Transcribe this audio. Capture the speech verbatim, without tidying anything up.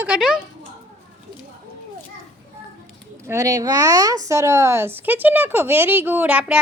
કાઢો. અરે વાહ, સરસ. ખેંચી નાખો. Very good. આપણે.